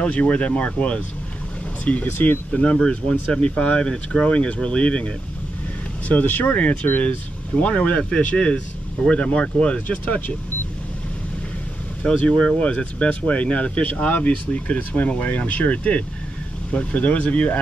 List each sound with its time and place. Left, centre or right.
0.0 s speech: left
2.0 s speech: left
2.5 s speech: left
3.8 s speech: left
6.0 s speech: left
6.5 s speech: left
9.8 s speech: left
12.0 s speech: left
12.5 s speech: left
13.8 s speech: left